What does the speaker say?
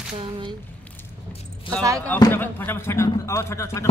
फंसाए का। फटाफट छाटा, आओ छाटा छाटा।